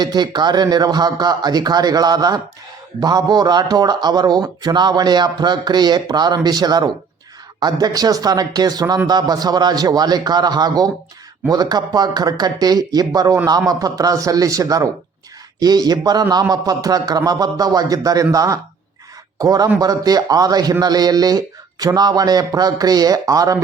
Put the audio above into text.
ಕಾರ್ಯನಿರ್ವಾಹಕ ಅಧಿಕಾರಿಗಳಾದ ಬಾಬು ರಾಠೋಡ್ ಅವರು ಚುನಾವಣೆಯ ಪ್ರಕ್ರಿಯೆ ಪ್ರಾರಂಭಿಸಿದರು. ಅಧ್ಯಕ್ಷ ಸ್ಥಾನಕ್ಕೆ ಸುನಂದ ಬಸವರಾಜ ವಾಲಿಕಾರ ಹಾಗೂ ಮುದಕಪ್ಪ ಕರ್ಕಟ್ಟಿ ಇಬ್ಬರು ನಾಮಪತ್ರ ಸಲ್ಲಿಸಿದರು. ಈ ಇಬ್ಬರ ನಾಮಪತ್ರ ಕ್ರಮಬದ್ಧವಾಗಿದ್ದರಿಂದ ಕೋರಂ ಭರ್ತಿ ಆದ ಹಿನ್ನೆಲೆಯಲ್ಲಿ ಚುನಾವಣೆ ಪ್ರಕ್ರಿಯೆ ಆರಂಭಿಸಿದರು.